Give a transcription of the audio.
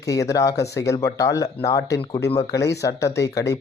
எதிராக செயல்பட்டால் நாட்டின் குடிமக்களை சட்டத்தை.